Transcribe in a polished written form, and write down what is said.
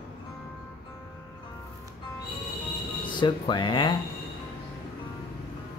Sức khỏe.